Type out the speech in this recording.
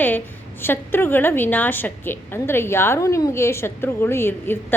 ಶತ್ರುಗಳ ವಿನಾಶಕ್ಕೆ, ಅಂದರೆ ಯಾರು ನಿಮಗೆ ಶತ್ರುಗಳು ಇರ್ತಾರೆ.